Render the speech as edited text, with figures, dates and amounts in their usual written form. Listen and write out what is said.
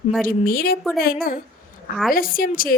మరి మీరెప్పుడైనా ఆలస్యం.